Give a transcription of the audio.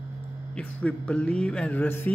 If we believe and receive.